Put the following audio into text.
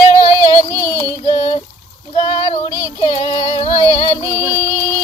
खेळयनी ग गारुडी खेळयनी.